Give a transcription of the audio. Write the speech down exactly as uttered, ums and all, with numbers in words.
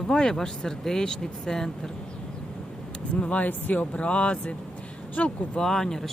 Ваш сердечний центр, змиває всі образи, жалкування,